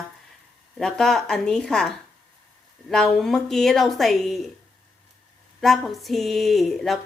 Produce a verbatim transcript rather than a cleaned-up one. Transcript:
แล้วก็อันนี้ค่ะ เราเมื่อกี้เราใส่ รากผักชีแล้ว